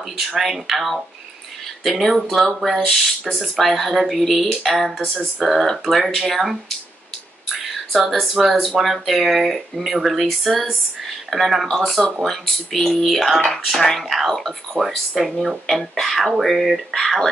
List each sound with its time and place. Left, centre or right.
0.4 s speech: centre
7.5 s a sound: centre
8.5 s speech: centre
15.1 s speech: centre